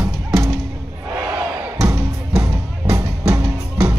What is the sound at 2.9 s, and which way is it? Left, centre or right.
Music, right.